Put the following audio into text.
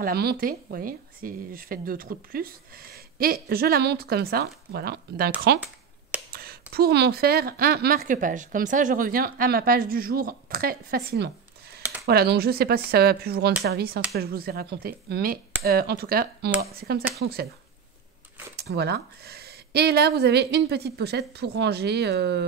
La monter, vous voyez, si je fais deux trous de plus. Et je la monte comme ça, voilà, d'un cran, pour m'en faire un marque-page. Comme ça, je reviens à ma page du jour très facilement. Voilà, donc je ne sais pas si ça va pu vous rendre service, hein, ce que je vous ai raconté, mais en tout cas, moi, c'est comme ça que fonctionne. Voilà. Et là, vous avez une petite pochette pour ranger.